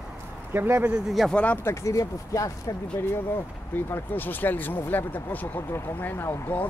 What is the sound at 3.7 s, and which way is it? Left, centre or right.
Speech, left.